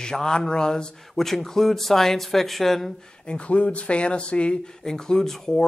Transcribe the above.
genres, which includes science fiction, includes fantasy, includes horror.